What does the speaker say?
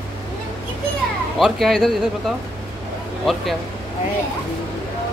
और क्या है इधर, इधर बताओ और क्या है?